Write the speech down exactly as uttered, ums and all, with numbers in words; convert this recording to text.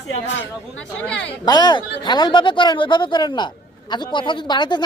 ভাইয়া হালাল ভাবে করেন, ওইভাবে করেন না। আজ কথা যদি বাড়াইতে।